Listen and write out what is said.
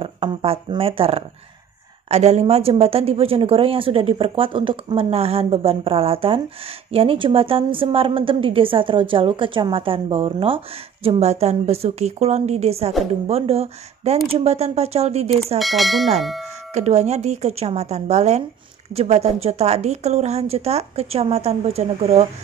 4 meter. Ada 5 jembatan di Bojonegoro yang sudah diperkuat untuk menahan beban peralatan, yakni Jembatan Semar Mentem di Desa Trojalu, Kecamatan Baureno, Jembatan Besuki Kulon di Desa Kedung Bondo, dan Jembatan Pacal di Desa Kabunan, keduanya di Kecamatan Balen, Jembatan Jetak di Kelurahan Jetak, Kecamatan Bojonegoro,